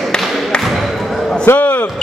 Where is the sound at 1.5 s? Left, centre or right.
Left.